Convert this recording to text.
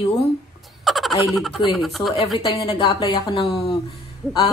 Yung eyelid ko eh. So, every time na nag-a-apply ako ng